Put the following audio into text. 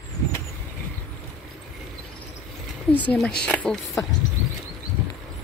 Coisinha mais fofa.